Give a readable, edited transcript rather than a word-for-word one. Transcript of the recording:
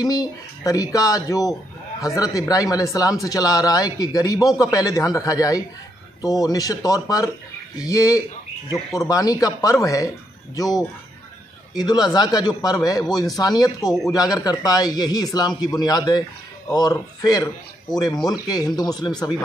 तरीका जो हज़रत इब्राहीम अलैहिस्सलाम से चला आ रहा है कि गरीबों का पहले ध्यान रखा जाए, तो निश्चित तौर पर ये जो कुर्बानी का पर्व है, जो ईद उल अज़हा का जो पर्व है, वो इंसानियत को उजागर करता है। यही इस्लाम की बुनियाद है। और फिर पूरे मुल्क के हिंदू मुस्लिम सभी।